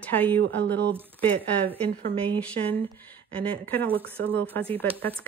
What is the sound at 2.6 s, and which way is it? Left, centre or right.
Speech, right.